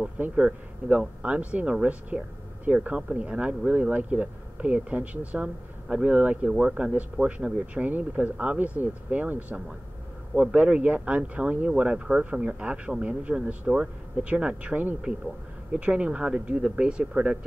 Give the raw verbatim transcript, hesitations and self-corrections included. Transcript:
Thinker and go, I'm seeing a risk here to your company, and I'd really like you to pay attention some. I'd really like you to work on this portion of your training because obviously it's failing someone. Or better yet, I'm telling you what I've heard from your actual manager in the store, that you're not training people. You're training them how to do the basic productivity.